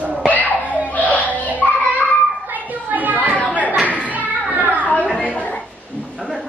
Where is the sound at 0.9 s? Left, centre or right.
Left.